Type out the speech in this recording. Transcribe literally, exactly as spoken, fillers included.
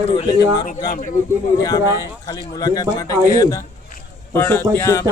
એટલે કે મારું ગામ, ત્યાં અમે ખાલી મુલાકાત માટે ગયા હતા, પણ ત્યાં.